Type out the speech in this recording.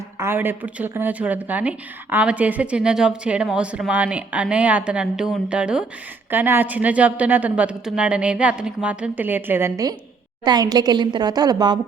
ఆవిడ ఎప్పుడు చులకనగా చూడదు, కానీ ఆమె చేసే చిన్న జాబ్ చేయడం అవసరమా అని అతను అంటూ ఉంటాడు. కానీ ఆ చిన్న జాబ్తోనే అతను బతుకుతున్నాడు అనేది అతనికి మాత్రం తెలియట్లేదండి. ఆ ఇంట్లోకి వెళ్ళిన తర్వాత వాళ్ళ బాబు.